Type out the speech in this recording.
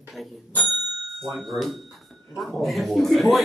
Thank you. Point group. Point.